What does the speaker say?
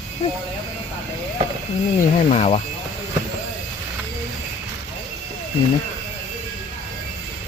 ไม่มีให้มาวะ มีไหม